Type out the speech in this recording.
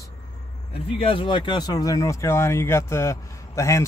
And if you guys are like us over there in North Carolina, you got the hand